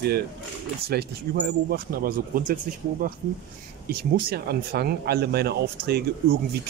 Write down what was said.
Wir jetzt vielleicht nicht überall beobachten, aber so grundsätzlich beobachten. Ich muss ja anfangen, alle meine Aufträge irgendwie